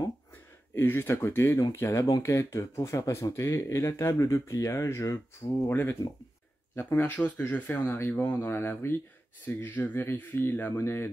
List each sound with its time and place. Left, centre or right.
0.7 s speech: left
7.0 s speech: centre